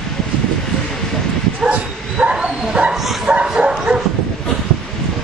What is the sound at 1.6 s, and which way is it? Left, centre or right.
Bow-wow, centre.